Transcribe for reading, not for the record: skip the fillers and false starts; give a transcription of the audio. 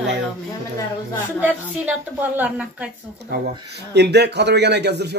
Shunday siylabdi bolalardan qaytsin Xudo. Ava. Endi Qodirbergen aka, Zulfiya.